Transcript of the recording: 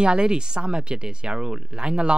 ရာလေးတွေစမှတ်ဖြစ်တယ်ဆရာတို့ line နှစ်လောင်း။